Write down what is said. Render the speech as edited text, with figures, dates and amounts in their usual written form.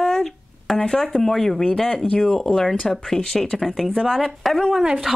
And I feel like the more you read it, you learn to appreciate different things about it. Everyone I've talked